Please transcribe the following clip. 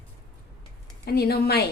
อันนี้หน่อไม้